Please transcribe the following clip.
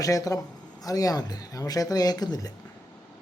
ക്ഷേത്രം അറിയാമല്ലോ, രാമക്ഷേത്രം ഏൽക്കുന്നില്ല.